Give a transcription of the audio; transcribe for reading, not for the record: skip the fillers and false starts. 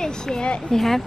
Yet. You have?